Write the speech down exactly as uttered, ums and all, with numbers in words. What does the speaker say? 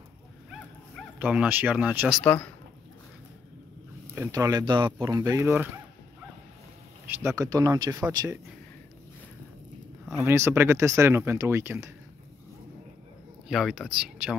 Toamna și iarna aceasta, pentru a le da porumbeilor. Și dacă tot n-am ce face, am venit să pregătesc terenul pentru weekend. Ia uitați ce am.